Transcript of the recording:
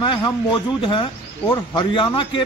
हम मौजूद हैं और हरियाणा के।